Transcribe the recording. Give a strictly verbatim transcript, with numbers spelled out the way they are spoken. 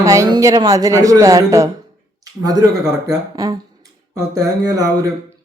ഭയങ്കര മധുരം ഇഷ്ടാട്ടോ. മധുരമൊക്കെ കറക്റ്റാ. ആ. ആ തേങ്ങയിൽ ആ ഒരു.